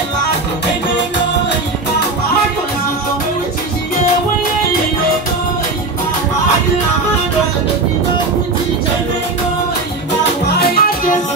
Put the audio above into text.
(no speech)